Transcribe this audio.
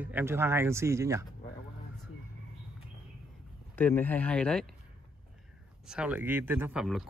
Em chơi hoang hai con si chứ nhỉ? Tên đấy hay hay đấy. Sao lại ghi tên tác phẩm là?